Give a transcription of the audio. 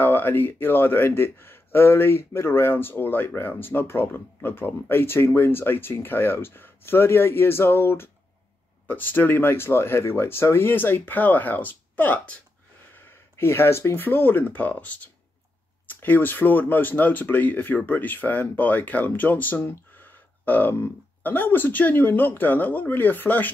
And he'll either end it early, middle rounds or late rounds. No problem, no problem. 18 wins, 18 KOs. 38 years old, but still he makes light heavyweight. So he is a powerhouse, but he has been flawed in the past. He was floored most notably, if you're a British fan, by Callum Johnson. And that was a genuine knockdown. That wasn't really a flash.